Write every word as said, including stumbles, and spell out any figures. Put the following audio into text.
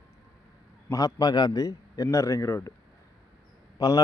Mahatma Gandhi inner ring road Palnadu.